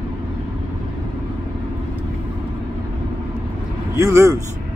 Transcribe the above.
You lose.